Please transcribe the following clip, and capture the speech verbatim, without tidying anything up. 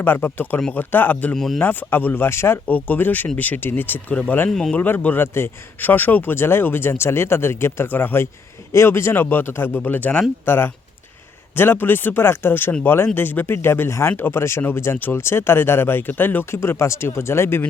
ভারপ্রাপ্ত কর্মকর্তা আব্দুল মুন্নাফ আবুল বাশার ও কবির হোসেন বিষয়টি নিশ্চিত করে বলেন, মঙ্গলবার ভোররাতে স্ব স্ব উপজেলায় অভিযান চালিয়ে তাদের গ্রেপ্তার করা হয়। এই অভিযান অব্যাহত থাকবে বলে জানান তারা। জেলা পুলিশ সুপার আক্তার হোসেন বলেন, দেশব্যাপী devil hunt operation অভিযান চলছে। তারই ধারাবাহিকতায় লক্ষ্মীপুরে পাঁচটি উপজেলায় বিভিন্ন।